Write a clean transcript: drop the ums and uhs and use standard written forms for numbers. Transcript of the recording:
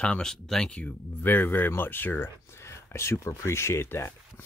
Thomas, thank you very, very much, sir. I super appreciate that.